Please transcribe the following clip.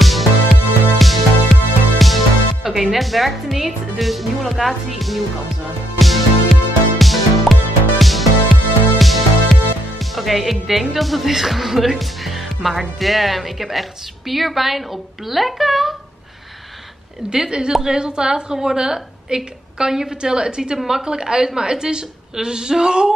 Oké, net werkte niet, dus nieuwe locatie, nieuwe kansen. Oké, ik denk dat het is gelukt. Maar damn, ik heb echt spierpijn op plekken. Dit is het resultaat geworden. Ik kan je vertellen, het ziet er makkelijk uit, maar het is zo